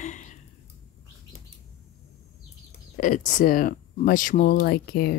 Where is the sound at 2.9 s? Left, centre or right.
Left.